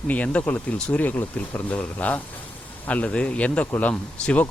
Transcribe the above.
நீ எந்த குலத்தில், சூரிய குலத்தில் பிறந்தவர்களா அல்லது எந்த குலம், சிவ